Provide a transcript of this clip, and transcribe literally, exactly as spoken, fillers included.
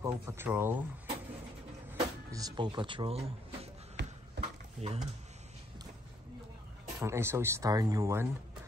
Paw Patrol. This is Paw Patrol. Yeah. And I saw Star new one.